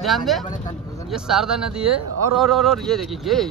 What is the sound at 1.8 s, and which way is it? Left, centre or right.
Speech, right.